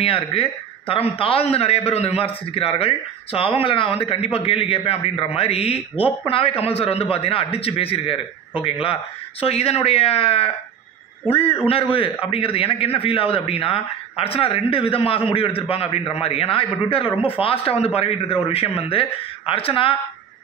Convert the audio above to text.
இருக்குது, தரம் தாழ்ந்து நிறைய பேர் வந்து விமர்சிக்கிறார்கள். ஸோ அவங்கள நான் வந்து கண்டிப்பாக கேள்வி கேட்பேன் அப்படின்ற மாதிரி ஓப்பனாகவே கமல் சார் வந்து பார்த்தீங்கன்னா அடித்து பேசியிருக்காரு. ஓகேங்களா? ஸோ இதனுடைய உள் உணர்வு அப்படிங்கிறது எனக்கு என்ன ஃபீல் ஆகுது அப்படின்னா, அர்ச்சனா ரெண்டு விதமாக முடிவு எடுத்திருப்பாங்க அப்படின்ற மாதிரி. ஏன்னா இப்போ ட்விட்டரில் ரொம்ப ஃபாஸ்ட்டாக வந்து பரவிட்டு இருக்கிற ஒரு விஷயம் வந்து அர்ச்சனா